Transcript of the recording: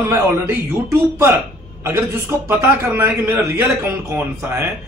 मैं already YouTube पर, अगर जिसको पता करना है कि मेरा रियल अकाउंट कौन सा है,